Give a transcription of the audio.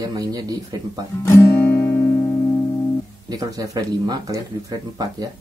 Mainnya di fret 4. Jadi kalau saya fret 5, kalian di fret 4 ya.